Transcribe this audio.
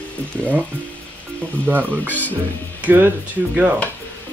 Yeah. That looks sick. Good to go.